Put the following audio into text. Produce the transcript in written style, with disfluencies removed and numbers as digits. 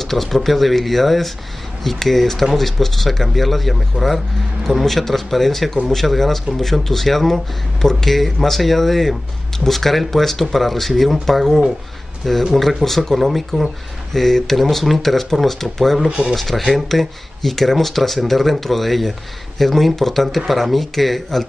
Nuestras propias debilidades y que estamos dispuestos a cambiarlas y a mejorar con mucha transparencia, con muchas ganas, con mucho entusiasmo, porque más allá de buscar el puesto para recibir un pago, un recurso económico, tenemos un interés por nuestro pueblo, por nuestra gente y queremos trascender dentro de ella. Es muy importante para mí que al